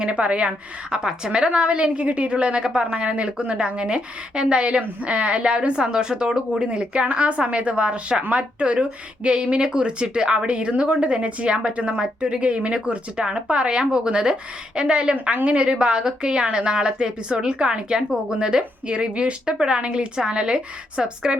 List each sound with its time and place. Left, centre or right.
0.0 s a woman's voice: right
0.9 s a woman's voice: centre
1.5 s a woman's voice: right
6.5 s a woman's voice: right
15.1 s a woman's voice: right